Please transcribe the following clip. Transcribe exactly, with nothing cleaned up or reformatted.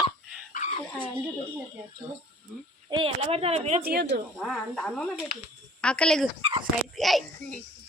ఏ ఎలా పడితే అలా వీడియో తీయొద్దు. అక్కలేదు సైడ్.